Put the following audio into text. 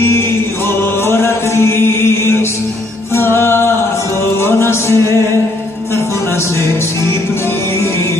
Η ώρα 3 θα έρθω να σε ξυπνήσω.